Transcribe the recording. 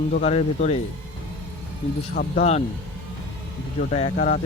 অন্ধকারের ভেতরে, কিন্তু সাবধান, ভিডিওটা একা রাতে।